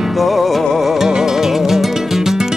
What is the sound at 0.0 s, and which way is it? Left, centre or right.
Music, centre.